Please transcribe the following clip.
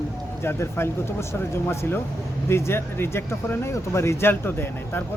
যাদের ফাইল গত বছরে জমা ছিল রিজেক্টও করে নাই অথবা রেজাল্টও দেয় নাই। তারপর।